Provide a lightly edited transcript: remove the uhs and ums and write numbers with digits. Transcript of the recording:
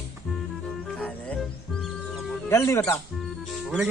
बता दे। जल्दी बता। भूल।